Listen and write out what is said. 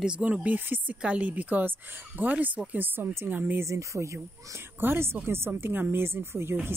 It's going to be physically, because God is working something amazing for you. God is working something amazing for you. He